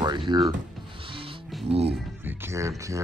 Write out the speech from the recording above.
Right here. Ooh, if you can.